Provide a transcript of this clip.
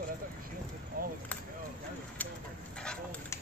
I thought your shield took all of it. No, that was over. Holy.